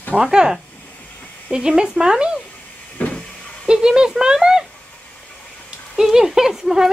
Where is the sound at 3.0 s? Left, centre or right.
Left.